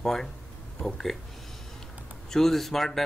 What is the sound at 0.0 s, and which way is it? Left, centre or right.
Speech, centre.